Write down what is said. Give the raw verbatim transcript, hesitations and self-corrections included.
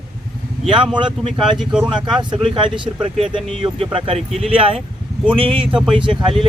यामुळं तुम्ही काळजी करू नका. सगळी कायदेशीर प्रक्रिया त्यांनी योग्य प्रकारे केलेली आहे. कोणीही इथं पैसे खाल्लेले.